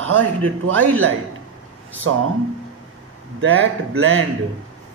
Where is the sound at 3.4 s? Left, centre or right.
Right.